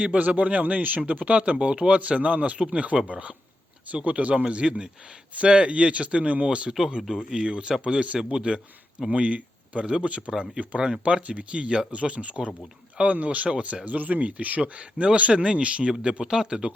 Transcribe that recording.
Який би забороняв нинішнім депутатам балотуватися на наступних виборах. Цілком я з вами згідний. Це є частиною мого світогляду, і оця позиція буде в моїй передвиборчій програмі і в програмі партії, в якій я зовсім скоро буду. Але не лише оце. Зрозумійте, що не лише нинішні депутати до